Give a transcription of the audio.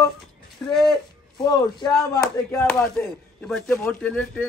3 4। क्या बात है, क्या बात है। ये बच्चे बहुत टैलेंटेड।